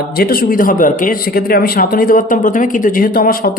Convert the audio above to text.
যেটা সুবিধা হবে আর কি। সেক্ষেত্রে আমি 7ও নিতে পারতাম প্রথমে, কিন্তু যেহেতু আমার 7